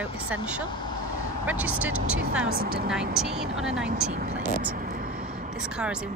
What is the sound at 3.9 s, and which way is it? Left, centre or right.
Vehicle, right.